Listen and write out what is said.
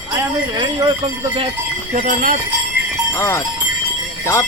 I am ready, welcome to the back Kedarnath. हाँ, क्या?